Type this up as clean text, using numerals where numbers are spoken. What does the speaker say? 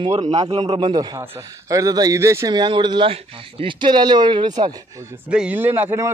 3-4 kilometre ಬಂದು. ಹಾಂ sir. ಹೊಡಿದ ಇದೇ ಸೇಮ್ ಹೆಂಗೆ ಹೊಡಿದಿಲ್ಲ, ಇಷ್ಟೇ ರ್ಯಾಲಿ ಹೊಡಿ ಸಾಕು. ಇದೇ ಇಲ್ಲೇ 4 ಕಡೆ.